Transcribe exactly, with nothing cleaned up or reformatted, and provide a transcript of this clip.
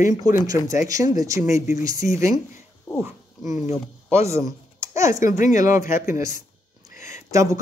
Important transaction that you may be receiving. Ooh, in your bosom. Yeah, it's gonna bring you a lot of happiness. Double.